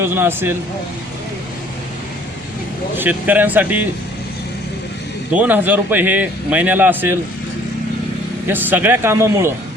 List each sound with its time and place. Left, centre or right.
0.0 s speech: centre
2.9 s speech: centre
5.3 s speech: centre
8.4 s speech: centre